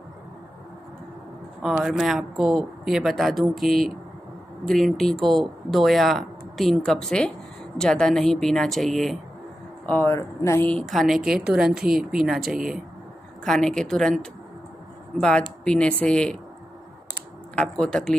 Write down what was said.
और मैं आपको ये बता दूं कि ग्रीन टी को 2 या 3 कप से ज़्यादा नहीं पीना चाहिए और न ही खाने के तुरंत ही पीना चाहिए। खाने के तुरंत बाद पीने से आपको तकलीफ।